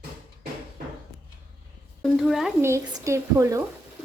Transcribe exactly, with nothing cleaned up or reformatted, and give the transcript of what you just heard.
বন্ধুরা, next step হলো।